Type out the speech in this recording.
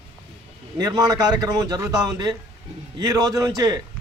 నిర్మాణ కార్యక్రమం జరుగుతూ ఉంది. ఈ రోజు నుంచి